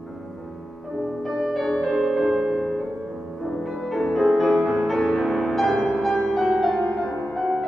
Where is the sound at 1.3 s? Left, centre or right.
Centre.